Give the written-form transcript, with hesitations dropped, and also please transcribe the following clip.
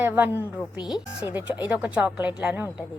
1 rupee. ఇది ఒక chocolate లానే ఉంటుంది.